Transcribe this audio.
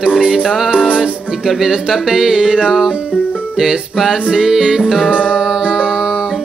Tus gritos y que olvides tu apellido. Despacito.